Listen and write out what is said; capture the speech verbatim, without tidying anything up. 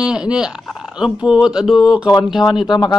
Ini rumput. Aduh, kawan-kawan, kita makan.